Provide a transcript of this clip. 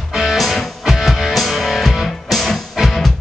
(no speech)